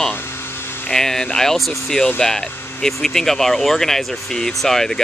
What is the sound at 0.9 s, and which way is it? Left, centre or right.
Speech, centre.